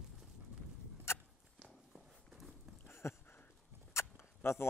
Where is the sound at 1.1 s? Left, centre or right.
Left.